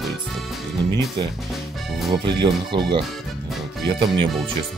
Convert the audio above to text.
Находится, знаменитая в определенных кругах. Вот. Я там не был, честно.